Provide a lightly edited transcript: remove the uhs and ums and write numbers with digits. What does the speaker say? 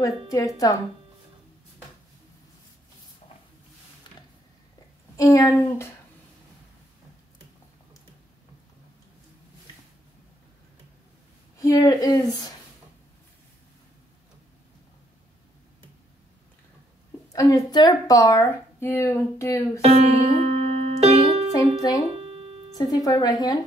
With your thumb. And here is on your third bar, you do C, D, same thing, same thing for your right hand.